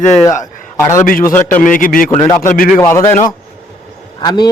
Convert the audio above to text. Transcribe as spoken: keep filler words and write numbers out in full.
যে আঠারো বিশ বছর একটা মেয়েকে বিয়ে করলেন, এটা আপনার বিবেকে বাধা দেয় না? আমি।